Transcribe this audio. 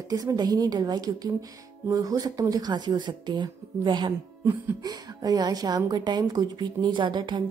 इसमें दही नहीं डलवाई क्योंकि हो सकता मुझे खांसी हो सकती है, वहम। और यहाँ शाम का टाइम कुछ भी इतनी ज़्यादा ठंड।